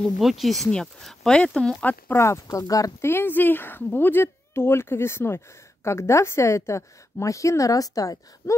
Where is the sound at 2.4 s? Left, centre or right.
Left.